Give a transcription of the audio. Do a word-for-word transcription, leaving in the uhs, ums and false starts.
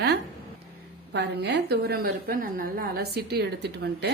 பாருங்க, துவரம் பருப்பை நான் நல்லா அலசிட்டு எடுத்துட்டு வந்துட்டேன்.